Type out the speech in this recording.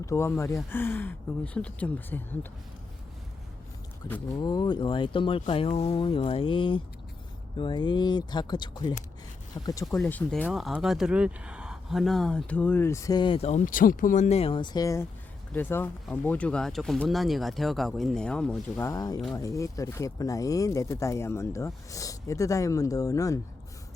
도안 말이야. 여기 손톱 좀 보세요. 손톱. 그리고 요 아이 또 뭘까요? 요 아이 다크 초콜릿. 다크 초콜릿인데요. 아가들을 하나, 둘, 셋 엄청 품었네요. 셋. 그래서 모주가 조금 못난이가 되어가고 있네요. 모주가. 요 아이 또 이렇게 예쁜 아이 레드 다이아몬드. 레드 다이아몬드는